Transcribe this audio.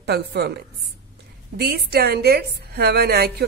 performance. These standards have an